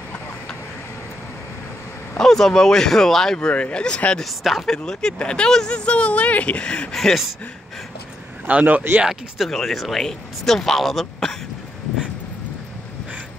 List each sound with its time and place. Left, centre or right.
2.1 s speech: centre
4.2 s speech: centre
4.7 s speech: centre
8.5 s speech: right
9.5 s speech: centre